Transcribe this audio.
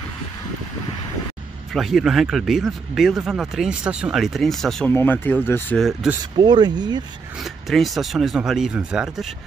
Vlag hier nog enkele beelden van dat treinstation. Allee, treinstation momenteel dus de sporen hier. Het treinstation is nog wel even verder.